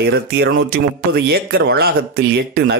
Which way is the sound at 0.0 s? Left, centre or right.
Right.